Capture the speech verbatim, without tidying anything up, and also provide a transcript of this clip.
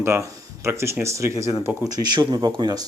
Praktycznie strych jest jeden pokój, czyli siódmy pokój na